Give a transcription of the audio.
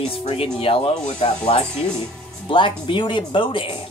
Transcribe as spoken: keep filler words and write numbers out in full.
He's friggin' yellow with that black beauty. Black beauty booty.